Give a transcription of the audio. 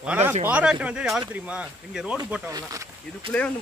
ஆனா பாராட்டு வந்து யாரு தெரியுமா, இங்க ரோடு போட்டவங்க தான். இதுக்குள்ளே வந்து.